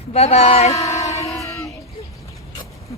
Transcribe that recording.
Bye bye.